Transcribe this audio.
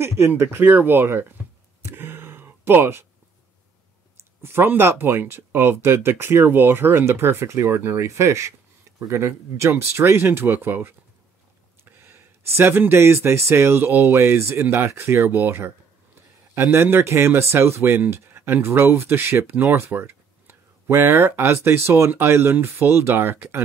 In the clear water. But from that point of the clear water and the perfectly ordinary fish, we're going to jump straight into a quote. 7 days they sailed always in that clear water. And then there came a south wind and drove the ship northward, where, as they saw an island full dark and